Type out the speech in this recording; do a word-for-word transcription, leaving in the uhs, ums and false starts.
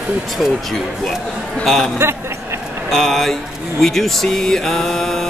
Who told you what? Um, uh, we do see. Uh,